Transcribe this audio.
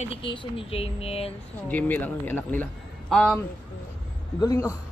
Medication ni Jamiel. So, Si Jimmy lang, yung anak nila. Galing oh.